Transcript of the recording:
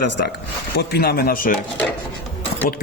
Teraz tak, podpinamy nasze.